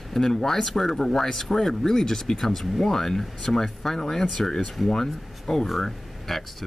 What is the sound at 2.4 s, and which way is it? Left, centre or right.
Speech, centre.